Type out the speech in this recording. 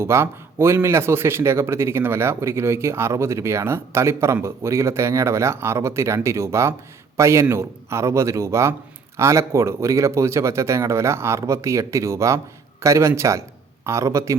രൂപ. Oil mill association രേഖപ്പെടുത്തിയിരിക്കുന്ന വില ഒരു കിലോയ്ക്ക് 60 രൂപയാണ്. തളിപ്പറമ്പ് ഒരു കിലോ തേങ്ങയുടെ വില 62 രൂപ. പയ്യന്നൂർ 60 രൂപ. ആലക്കോട് ഒരു കിലോ പൊതിച്ച പച്ച തേങ്ങയുടെ വില 68 രൂപ. കരുവഞ്ചാൽ 63.